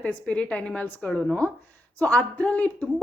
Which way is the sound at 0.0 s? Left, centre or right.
Left.